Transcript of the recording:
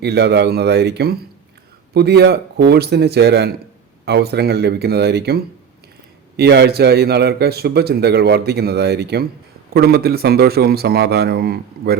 ഇല്ലാതാകുന്നതായിരിക്കും. പുതിയ കോഴ്സിന് ചേരാൻ അവസരങ്ങൾ ലഭിക്കുന്നതായിരിക്കും. ഈ ആഴ്ച ഈ നാളുകൾക്ക് ശുഭചിന്തകൾ വർദ്ധിക്കുന്നതായിരിക്കും. കുടുംബത്തിൽ സന്തോഷവും സമാധാനവും.